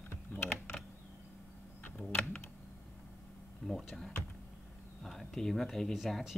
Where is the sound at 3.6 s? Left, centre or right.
Centre.